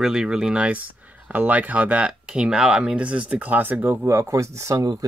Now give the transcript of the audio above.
Really, really nice. I like how that came out. I mean, this is the classic Goku. Of course, the Songoku